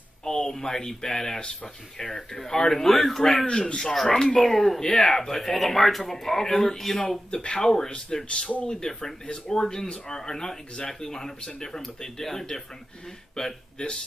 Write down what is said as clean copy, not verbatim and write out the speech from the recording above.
Almighty badass fucking character. Pardon my French, I'm sorry. Tremble! Yeah, but for the might of Apocalypse. And, you know, the powers, they're totally different. His origins are not exactly 100% different, but they're different. Mm-hmm. But this